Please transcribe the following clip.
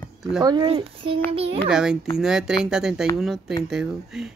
Oye, Mira, 29, 30, 31, 32.